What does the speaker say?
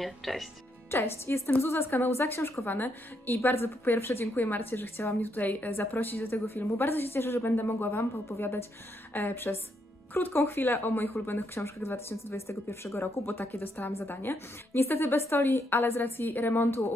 Cześć! Cześć, jestem Zuza z kanału Zaksiążkowane i bardzo po pierwsze dziękuję Marcie, że chciała mnie tutaj zaprosić do tego filmu. Bardzo się cieszę, że będę mogła Wam poopowiadać przez krótką chwilę o moich ulubionych książkach 2021 roku, bo takie dostałam zadanie. Niestety bez Toli, ale z racji remontu.